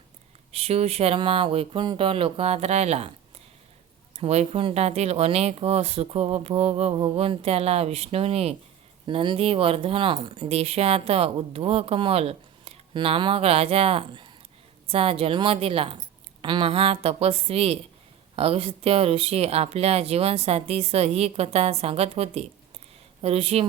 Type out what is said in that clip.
शिवशर्मा वैकुंठ लोकात राहिला. वैकुंठातील अनेक सुखभोग भोगून त्याला विष्णूंनी नंदिवर्धन देशात ऊर्ध्वकमल नामक राजाचा जन्म दिला. महातपस्वी अगस्त्य ऋषी आपल्या जीवनसाथीस ही कथा सांगत होते. ऋषी.